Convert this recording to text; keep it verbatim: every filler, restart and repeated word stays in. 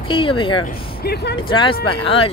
Okay, over here. It Here comes the drives my plane. allergies.